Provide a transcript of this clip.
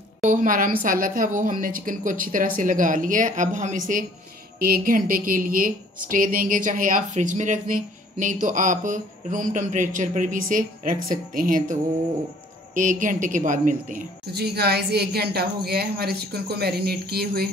तो हमारा मसाला था वो हमने चिकन को अच्छी तरह से लगा लिया है। अब हम इसे 1 घंटे के लिए स्टे देंगे, चाहे आप फ्रिज में रख दें, नहीं तो आप रूम टेम्परेचर पर भी इसे रख सकते हैं। तो 1 घंटे के बाद मिलते हैं। तो जी गाइस, 1 घंटा हो गया है हमारे चिकन को मैरिनेट किए हुए।